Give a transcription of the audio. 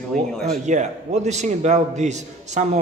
Yeah, what do you think about this? Some